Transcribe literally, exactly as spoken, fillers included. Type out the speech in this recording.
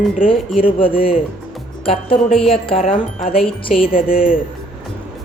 ஒன்று இருபது. கர்த்தருடைய கரம் அதைச் செய்தது.